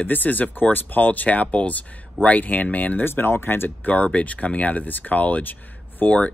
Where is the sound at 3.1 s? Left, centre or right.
Left.